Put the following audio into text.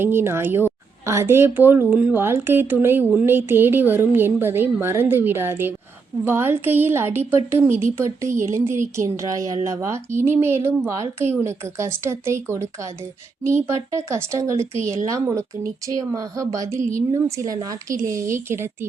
இறங்கினாயோ அதேபோல் உன் வாழ்க்கை துணை உன்னை தேடி வரும் என்பதை மறந்து விடாதே. வாழ்க்கையில் அடிபட்டு மிதிபட்டு எழுந்திருக்கின்றாய் அல்லவா? இனிமேலும் வாழ்க்கை உனக்கு கஷ்டத்தை கொடுக்காது. நீ பட்ட கஷ்டங்களுக்கு எல்லாம் உனக்கு நிச்சயமாக பதில் இன்னும் சில நாட்களிலேயே கிடைத்து.